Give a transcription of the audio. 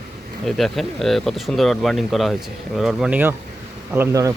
এই দেখেন কত সুন্দর রড বার্নিং করা হয়েছে। রড বার্নিংও আলহামদুলিল্লাহ।